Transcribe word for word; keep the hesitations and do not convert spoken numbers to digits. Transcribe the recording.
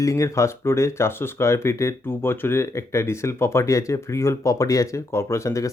বিল্ডিংয়ের ফার্স্ট ফ্লোরে চারশো স্কোয়ার ফিটের টু বছরের একটা রিসেল প্রপার্টি আছে, free hold property আছে, কর্পোরেশন থেকে।